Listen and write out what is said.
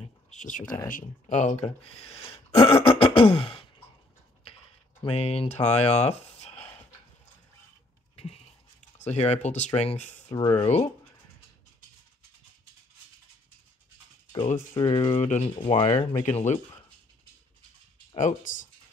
It's just for Tajin. Oh, okay. Main tie off. So here I pulled the string through. Go through the wire, making a loop. Out.